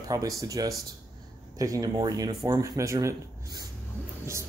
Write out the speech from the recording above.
Probably suggest picking a more uniform measurement. Just